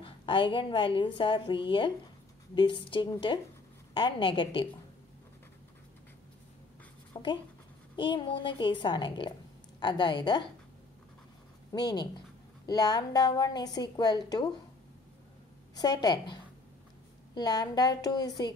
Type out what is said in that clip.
Eigen values are real, distinct and negative. Okay, ഈ മൂന്ന് കേസാണെങ്കിൽ, അതായത് meaning lambda 1 is equal to, say, 10, lambda 2 is